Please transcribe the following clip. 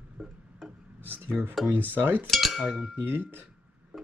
Steer from inside, I don't need it.